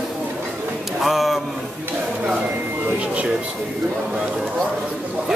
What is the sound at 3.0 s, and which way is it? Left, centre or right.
Speech, right.